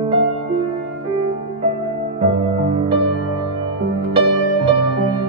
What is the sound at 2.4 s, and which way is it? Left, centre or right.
Music, centre.